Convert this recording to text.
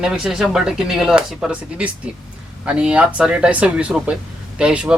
100% निघालं अशी परिस्थिती दिसते. आणि आजचा रेट आहे 26 रुपये. त्या हिशोबा.